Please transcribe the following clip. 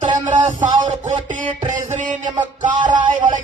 ಅಂದ್ರ 1000 ಕೋಟಿ ಟ್ರೆಜರಿ ನಿಮ್ಮ ಕಾರ ಒಳಗೆ.